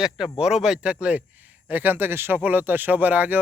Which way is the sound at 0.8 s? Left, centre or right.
Right.